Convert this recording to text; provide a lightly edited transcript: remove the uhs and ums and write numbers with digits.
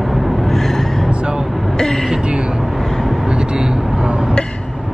So we could do.